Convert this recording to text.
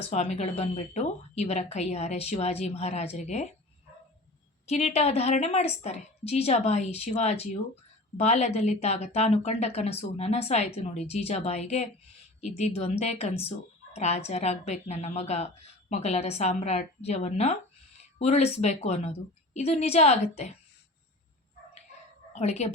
ಸ್ವಾಮಿಗಳು ಬಂದ್ಬಿಟ್ಟು ಇವರ ಕೈಯಾರೆ ಶಿವಾಜಿ ಮಹಾರಾಜರಿಗೆ ಕಿರೀಟ ಧಾರಣೆ ಮಾಡಿಸ್ತಾರೆ. ಜೀಜಾಬಾಯಿ ಶಿವಾಜಿಯು ಬಾಲ್ಯದಲ್ಲಿದ್ದಾಗ ತಾನು ಕಂಡ ಕನಸು ನನಸಾಯಿತು. ನೋಡಿ, ಜೀಜಾಬಾಯಿಗೆ ಇದ್ದಿದ್ದು ಒಂದೇ ಕನಸು, ರಾಜರಾಗಬೇಕು ನನ್ನ ಮಗ, ಮೊಘಲರ ಸಾಮ್ರಾಜ್ಯವನ್ನು ಉರುಳಿಸ್ಬೇಕು ಅನ್ನೋದು. ಇದು ನಿಜ ಆಗುತ್ತೆ ಅವಳಿಗೆ.